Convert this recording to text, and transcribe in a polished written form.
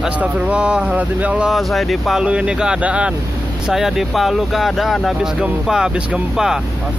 Astagfirullahaladzim ya Allah, saya di Palu ini keadaan. Saya di Palu keadaan habis gempa, habis gempa.